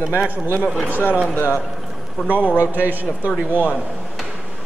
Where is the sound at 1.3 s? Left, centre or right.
Left.